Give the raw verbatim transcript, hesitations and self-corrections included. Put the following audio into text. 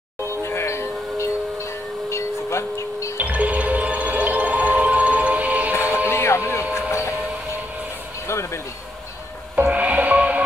Jej. Super. Liam, Liam. Dobry building.